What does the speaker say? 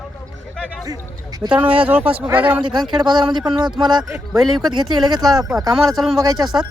मित्रांनो, या जवळपास बाजारामध्ये, गंगखेड बाजारामध्ये पण तुम्हाला बैल विकत घेतली, लगेच कामाला चालून बघायचे असतात.